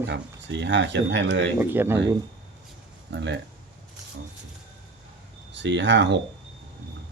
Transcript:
ครับ45เขียนให้เลย เขียนให้อยู่ นั่นแหละ456